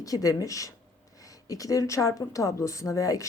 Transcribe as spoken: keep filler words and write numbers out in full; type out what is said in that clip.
İki demiş. İkilerin çarpım tablosuna veya iki